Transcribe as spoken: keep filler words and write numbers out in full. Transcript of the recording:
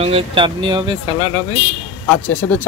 সঙ্গে চাটনি হবে, স্যালাড হবে। আচ্ছা, এর সাথে।